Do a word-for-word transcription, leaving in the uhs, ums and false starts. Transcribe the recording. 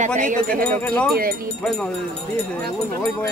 Bonito tener un reloj. Bueno, dice uno, hoy voy.